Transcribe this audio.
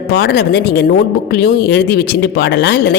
பாடலை வந்து நீங்கள் நோட் புக்லேயும் எழுதி வச்சுட்டு பாடலாம், இல்லைன்னா.